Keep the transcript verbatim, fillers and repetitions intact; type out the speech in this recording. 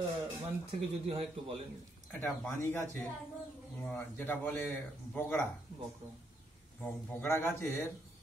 মানে থেকে যদি হয় একটু বলেন। এটা বানি গাছের, যেটা বলে বগড়া, বকরা বগড়া গাছের।